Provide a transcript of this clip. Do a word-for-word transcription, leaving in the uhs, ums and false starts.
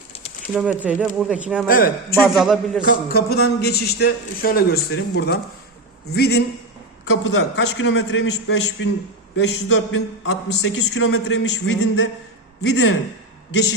Kilometreyle buradakini hemen Evet. baz Çünkü alabilirsin. ka- kapıdan geçişte şöyle göstereyim buradan. Vidin kapıda kaç kilometreymiş? beş bin beş yüz dört bin altmış sekiz kilometreymiş. Vidin'de Vidin'in geçiş.